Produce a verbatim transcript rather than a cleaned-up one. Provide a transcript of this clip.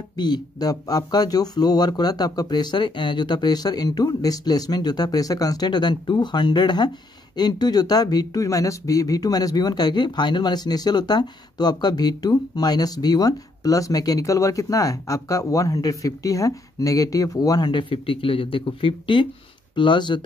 P the आपका जो flow work हो रहा था आपका प्रेशर जो था pressure into displacement जो था pressure constant then two hundred है इंटू जो था V two minus V V two minus V one का है कि final minus initial होता है, तो आपका V two minus V one plus mechanical work कितना है आपका one hundred fifty है, negative one hundred fifty kilo. देखो फिफ्टी प्लस जो।